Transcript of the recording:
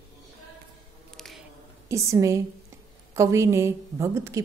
इसमें कवि ने भगत की।